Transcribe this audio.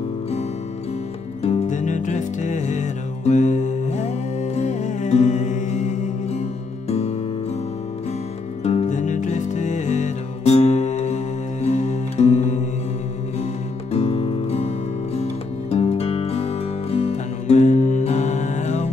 Then you drifted away. Then you drifted away. And when I